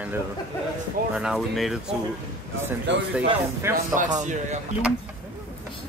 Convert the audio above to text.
And right now we made it to the central station in Stockholm.